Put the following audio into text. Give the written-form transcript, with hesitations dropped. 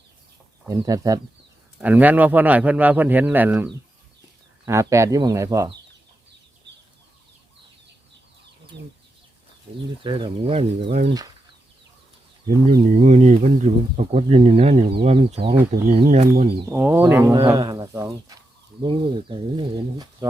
เห็นชัดๆ อันแม่นว่าพ่อน้อยเพิ่นว่าเพิ่นเห็นอัน 58 อยู่หม่องไหนพ่อ เห็นอยู่ไสล่ะ เมื่อวานนี่ก็ว่ามันเห็นอยู่นี่ มื้อนี้เพิ่นสิปรากฏอยู่นี่นะ นี่ว่ามันสองตัวนี้มันแม่นบ่นี่ โอ้ นี่บ่ครับ เออ หั่นละสอง เบิ่งอยู่ไกลๆ มันเห็น ส